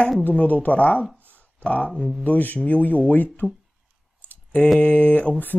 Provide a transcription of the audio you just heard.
Do meu doutorado, tá? Em 2008, no